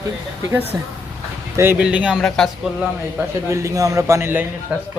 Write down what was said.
ঠিক আছে। তো এই বিল্ডিংয়ে আমরা কাজ করলাম, এই পাশের বিল্ডিংয়েও আমরা পানির লাইনের কাজ।